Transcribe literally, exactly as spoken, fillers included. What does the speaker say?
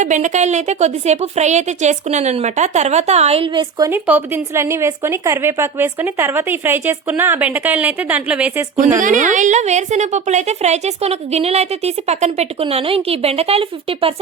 బెండకాయలను అయితే కొద్దిసేపు ఫ్రై అయితే చేసుకున్నాను అనమాట. తర్వాత ఆయిల్ వేసుకొని పోపు దినుసులు అన్ని వేసుకొని కరివేపాకు వేసుకొని తర్వాత ఈ ఫ్రై చేసుకున్న ఆ బెండకాయలను అయితే దాంట్లో వేసేసుకున్నాను. ముందుగానే ఆయిల్లో వేరుశెనగ పప్పులు అయితే ఫ్రై చేసుకొని ఒక గిన్నెలో అయితే తీసి పక్కన పెట్టుకున్నాను. ఇంక ఈ బెండకాయలు ఫిఫ్టీ పర్సెంట్.